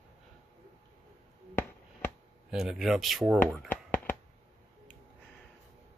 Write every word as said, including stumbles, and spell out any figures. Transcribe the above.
And it jumps forward.